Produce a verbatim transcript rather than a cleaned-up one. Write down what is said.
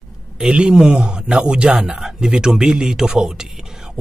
Elimu na ujana ni vitu mbili tofauti.